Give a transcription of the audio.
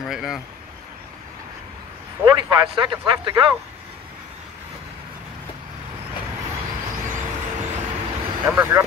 Right now. 45 seconds left to go. Remember, if you're up